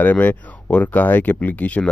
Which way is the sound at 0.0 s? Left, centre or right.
Left.